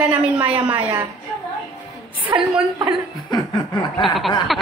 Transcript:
Namin maya-maya. Salmon pala.